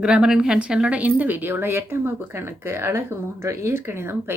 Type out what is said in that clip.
Grammar and hand சேனலோட இந்த வீடியோவில் 8ஆம் வகுப்பு கணக்கு அலகு 3 இயற்கணிதம்.